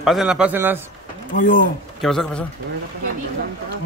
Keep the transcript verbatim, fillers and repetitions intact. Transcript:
Pásenlas, pásenlas. Pollo. ¿Qué pasó? ¿Qué pasó? ¿Qué dijo?